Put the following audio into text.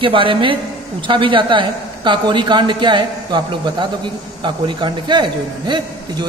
के बारे में पूछा भी जाता है। काकोरी कांड क्या है, तो आप लोग बता दो कि काकोरी कांड क्या है, जो इन्होंने तिजोरी।